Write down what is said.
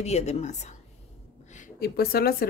De masa. Y pues solo hacer.